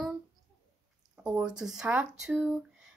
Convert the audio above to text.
Or to talk to.